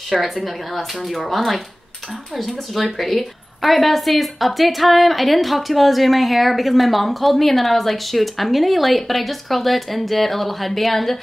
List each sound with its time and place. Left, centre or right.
0.1 s a woman's voice: centre